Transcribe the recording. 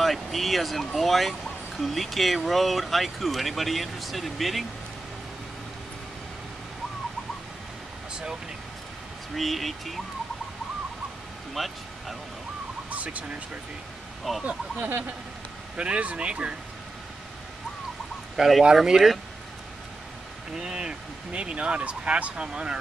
B as in boy, Kulike Road, Haiku. Anybody interested in bidding? What's the opening? 318? Too much? I don't know. 600 square feet. Oh. But it is an acre. Got a water meter? Maybe not. It's past Hamana.